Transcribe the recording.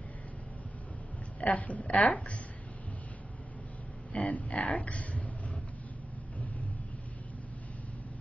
F of x and x.